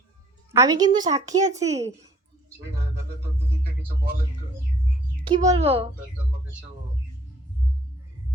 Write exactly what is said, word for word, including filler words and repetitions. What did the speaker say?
আমি কিন্তু সাক্ষী আছি। ঠিক আছে, তাহলে তোর দিদিকে কিছু বল একটু। কি বলবো? তোর জন্য কিছু।